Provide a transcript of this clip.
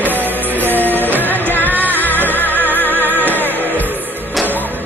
Paradise.